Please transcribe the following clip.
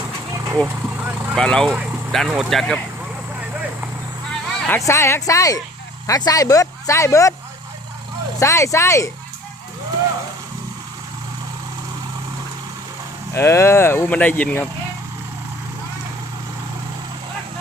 โอ้ ปลาเราดันโหดจัดครับ หักซ้ายหักซ้ายหักซ้ายเบิร์ดซ้ายเบิร์ด ซ้ายซ้าย เอออู้มันได้ยินครับ